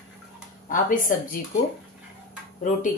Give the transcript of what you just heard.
आप इस सब्जी को रोटी।